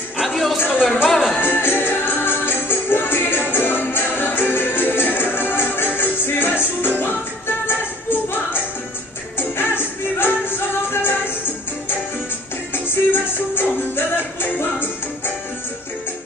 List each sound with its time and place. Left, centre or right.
0.2 s a sound: centre
1.0 s music: centre
1.4 s music: left
9.6 s music: left
12.8 s music: left